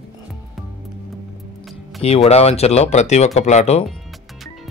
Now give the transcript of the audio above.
ఈ ఉడా వెంచర్లో ప్రతి ఒక్క ప్లాటు.